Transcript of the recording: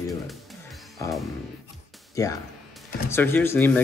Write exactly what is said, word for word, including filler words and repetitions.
And, um, yeah. So here's the